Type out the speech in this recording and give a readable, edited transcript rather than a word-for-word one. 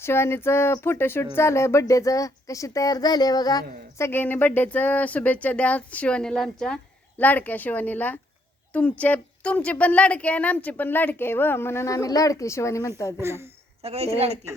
शिवानीचं photoshoot चालू आहे बड्डेचं. कशी तयार झाली आहे बघा. सगळ्यांनी बड्डेचं शुभेच्छा द्या शिवानीला, आमच्या लाडक्या शिवानीला. तुमची पण लाडके आहे आणि आमची पण लाडके आहे व, म्हणून आम्ही लाडकी शिवानी म्हणतो तिला. सगळ्याची लाडकी.